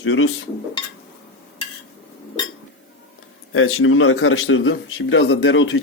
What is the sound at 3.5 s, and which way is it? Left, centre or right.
A man's voice, left.